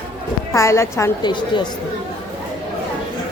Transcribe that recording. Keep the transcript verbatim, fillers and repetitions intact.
खायला छान टेस्टी असतो.